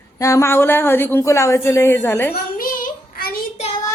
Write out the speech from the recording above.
माऊला हळदी कुंकू लावायचं लय हे झालंय. मम्मी आणि तेव्हा.